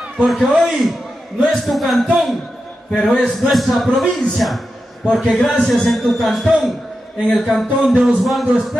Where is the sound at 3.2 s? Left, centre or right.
Centre.